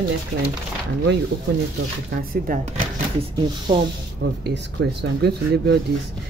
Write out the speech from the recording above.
Neckline, and when you open it up, you can see that it is in form of a square. So I'm going to label this.